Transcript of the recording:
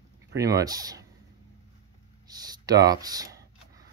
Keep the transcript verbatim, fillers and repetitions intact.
Pretty much stops.